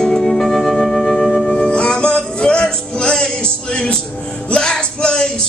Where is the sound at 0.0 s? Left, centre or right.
Centre.